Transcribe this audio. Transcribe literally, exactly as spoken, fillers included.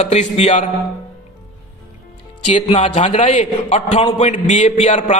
છત્રીસ પીઆર. ચેતના ઝાંઝડાએ અઠ્ઠાણું પોઈન્ટ બે પીઆર.